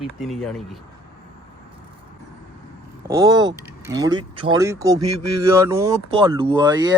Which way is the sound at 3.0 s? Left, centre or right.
Centre.